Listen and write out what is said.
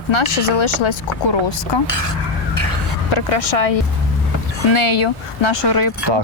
У нас ще залишилась кукурузка. Прикрашає нею нашу рибку.